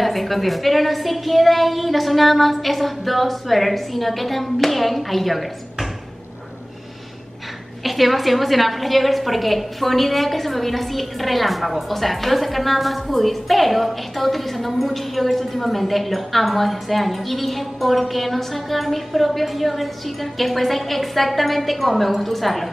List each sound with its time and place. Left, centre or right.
0.0 s a woman's voice: centre
7.8 s a woman's voice: centre